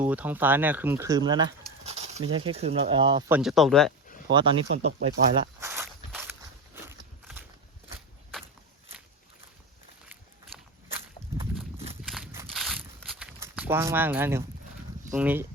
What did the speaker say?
ดูท้องฟ้าเนี่ยครึมๆแล้วนะ ไม่ใช่แค่ครึมแล้วฝนจะตกด้วย เพราะว่าตอนนี้ฝนตกปล่อยๆแล้ว กว้างมากนะเนี่ย ตรงนี้